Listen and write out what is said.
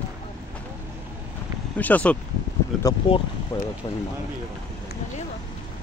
Ну, сейчас вот это порт, я так понимаю. Налево?